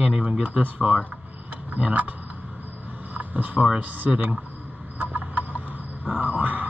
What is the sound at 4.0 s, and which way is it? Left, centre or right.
Speech, right.